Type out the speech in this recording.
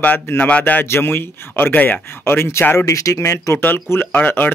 नवादा, जमुई और गया, और इन चारों डिस्ट्रिक्ट में टोटल कुल